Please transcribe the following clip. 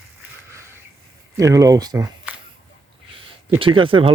এই হলো অবস্থা। তো ঠিক আছে, ভালো।